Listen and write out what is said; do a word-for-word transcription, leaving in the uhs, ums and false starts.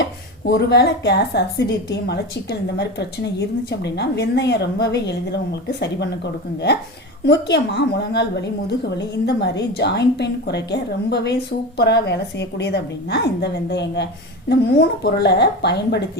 ஒருவேளை case, acidity, மலச்சிக்கல் இந்த மாதிரி பிரச்சனை இருந்துச்சு அப்படின்னா வெந்தயம் ரொம்பவே எளிதில் உங்களுக்கு சரி பண்ண கொடுக்குங்க. முக்கியமாக முழங்கால் வலி, முதுகு வலி இந்த மாதிரி ஜாயிண்ட் பெயின் குறைக்க ரொம்பவே சூப்பராக வேலை செய்யக்கூடியது அப்படின்னா இந்த வெந்தயங்க. இந்த மூணு பொருளை பயன்படுத்தி.